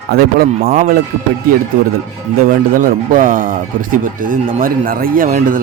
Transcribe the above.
அதே போல் மாவிளக்கு பெட்டி எடுத்து வருதல், இந்த வேண்டுதல் ரொம்ப பிரசித்தி பெற்றது. இந்த மாதிரி நிறைய வேண்டுதல்.